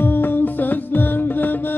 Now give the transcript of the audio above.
Sözlerde.